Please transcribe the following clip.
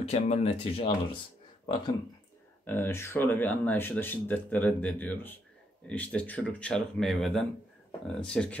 Mükemmel netice alırız. Bakın şöyle bir anlayışı da şiddetle reddediyoruz. İşte çürük çarık meyveden sirke.